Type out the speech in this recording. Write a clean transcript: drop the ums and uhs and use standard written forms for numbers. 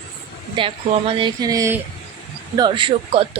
দেখো আমাদের এখানে দর্শক কত।